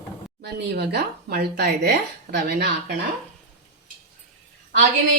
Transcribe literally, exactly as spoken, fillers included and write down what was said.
ಬನ್ನಿ, ಇವಾಗ ಮಳ್ತಾ ಇದೆ, ರವೆನ ಹಾಕೋಣ. ಹಾಗೇನೆ.